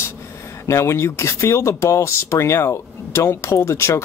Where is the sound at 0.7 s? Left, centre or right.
Left.